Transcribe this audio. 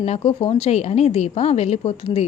నాకు ఫోన్ చెయ్యి అని దీప వెళ్ళిపోతుంది.